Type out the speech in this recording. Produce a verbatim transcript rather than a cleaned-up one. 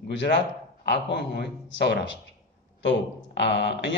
ગુજરાત, આ કોણ હોય? સૌરાષ્ટ્ર. તો અહીંયા.